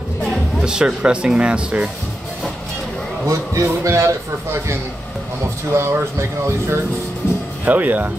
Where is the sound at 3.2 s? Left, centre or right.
Right.